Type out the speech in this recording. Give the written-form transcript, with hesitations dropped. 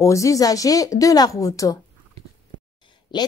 Aux usagers de la route. Les